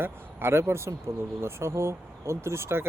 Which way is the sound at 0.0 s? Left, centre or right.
Right.